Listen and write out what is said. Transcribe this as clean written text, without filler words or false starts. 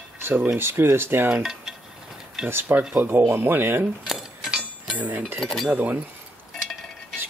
So we can screw this down in a spark plug hole on one end, and then take another one,